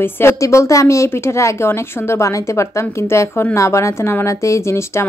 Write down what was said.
হয়েছে। সত্যি বলতে আমি এই পিঠাটা আগে অনেক সুন্দর বানাইতে পারতাম, কিন্তু এখন না বানাতে না বানাতে এই জিনিসটা।